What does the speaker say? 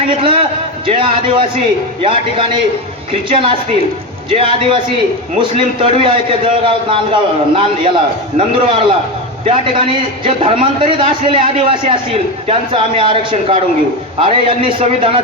सांगितलं, जे आदिवासी या ठिकाणी ख्रिश्चन असतील, जे आदिवासी मुस्लिम तडवी आहेत ते जळगाव, नांदगाव, याला नंदुरबारला, त्या ठिकाणी जे धर्मांतरित असलेले आदिवासी असतील त्यांचं आम्ही आरक्षण काढून घेऊ. अरे, यांनी संविधानात.